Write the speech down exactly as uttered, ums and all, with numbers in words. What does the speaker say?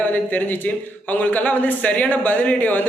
வந்து தெரிஞ்சிச்சு. அவங்களுக்கெல்லாம் வந்து சரியான பதிலடியை வந்து.